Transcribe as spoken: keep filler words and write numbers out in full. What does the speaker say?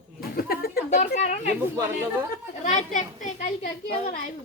দরকার অনেক। রাত একটাই, কালকে কি আবার আইব?